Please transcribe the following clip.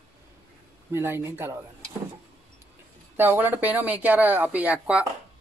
මේ ලයින් එක ගලව ගන්න. දැන් ඔයගොල්ලන්ට පේනවා මේකේ අර අපි ඇක්වා.